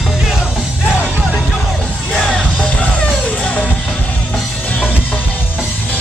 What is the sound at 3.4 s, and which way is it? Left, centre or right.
Music, left.